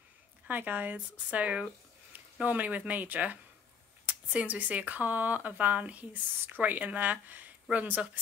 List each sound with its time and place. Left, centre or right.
0.5 s speech: right